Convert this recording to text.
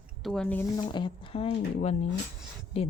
ตัวเน้นน้องแอดให้วันนี้เด่น